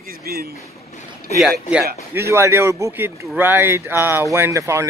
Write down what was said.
It's been Yeah. Usually they will book it right when the foundation.